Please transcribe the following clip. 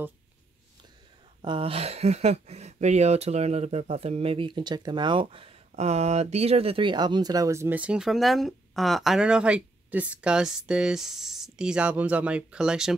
Video to learn a little bit about them. Maybe you can check them out. These are the three albums that I was missing from them. I don't know if I discussed these albums on my collection.